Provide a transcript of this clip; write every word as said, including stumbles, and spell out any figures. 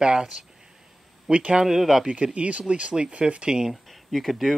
baths. We counted it up. You could easily sleep fifteen. You could do